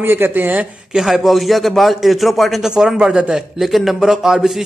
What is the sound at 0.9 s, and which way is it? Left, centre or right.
A man's voice, centre.